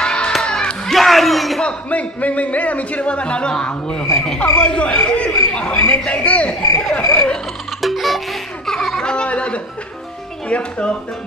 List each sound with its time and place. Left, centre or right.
0.0 s music: left
0.9 s a sound: centre
1.9 s speech: left
7.0 s speech: left
7.8 s music: centre
8.6 s music: centre
9.0 s speech: left